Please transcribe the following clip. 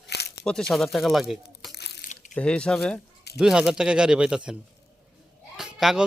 25,000 টাকা লাগে। তো সেই হিসাবে 2,000 টাকা গাড়ি পাইতেছেন। কাগজ।